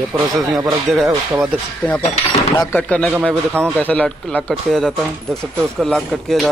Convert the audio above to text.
ये प्रोसेस यहाँ पर रख दिया गया है। उसके बाद देख सकते हैं यहाँ पर लाख कट करने का मैं भी दिखाऊंगा कैसे लाख कट किया जाता है। देख सकते हैं उसका लाख कट किया जा।